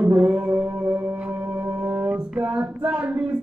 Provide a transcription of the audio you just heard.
Ghost Catalyst.